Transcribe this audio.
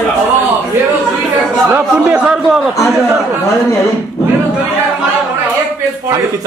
ल पुण्य सरको अब। आज भयो नि है। एक पेज पढ्यो।